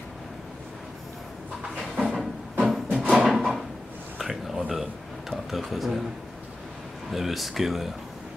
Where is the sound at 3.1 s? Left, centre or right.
Centre.